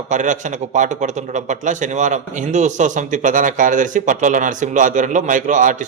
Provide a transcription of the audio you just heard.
పరిరక్షణకు పాటుపడుతుండటం పట్ల శనివారం హిందూ ఉత్సవ సమితి ప్రధాన కార్యదర్శి పట్లోల నరసింహులు ఆధ్వర్యంలో మైక్రో ఆర్టిస్ట్.